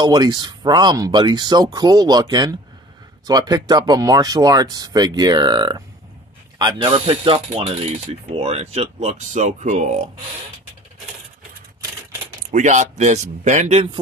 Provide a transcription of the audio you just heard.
What he's from, but he's so cool looking. So I picked up a martial arts figure. I've never picked up one of these before, and it just looks so cool. We got this Bendon.